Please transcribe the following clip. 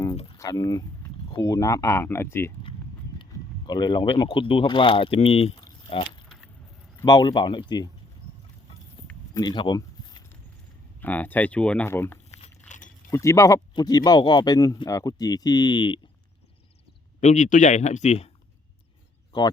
คันคูน้ำอ่างนะ FC ก็เลยลองแวะมาขุดดูครับว่าจะมี เบ้าหรือเปล่านะ FC นี่ครับผม ใช่ชัวร์นะครับผม กุจีเบ้าครับกุจีเบ้าก็เป็นกุจีที่ เป็นกุจีตัวใหญ่นะ FC ก็